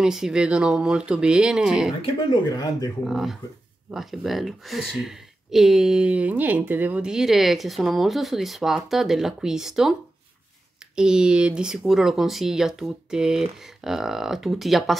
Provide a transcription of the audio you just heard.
Si vedono molto bene. Sì, anche bello grande comunque. Ah, va che bello. Eh sì. E niente, devo dire che sono molto soddisfatta dell'acquisto e di sicuro lo consiglio a tutti gli appassionati.